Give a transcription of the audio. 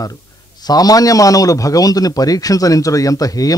సామాన్య మానవులు భగవంతుని పరీక్షించనించడం ఎంత హేయం.